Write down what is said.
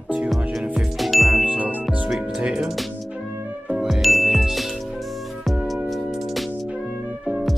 250 grams of sweet potato. Weigh this.